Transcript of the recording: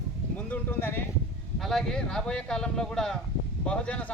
ముందుంటుందని, అలాగే రాబోయే కాలంలో కూడా బహుజన.